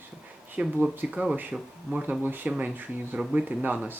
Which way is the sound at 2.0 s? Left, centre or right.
Right.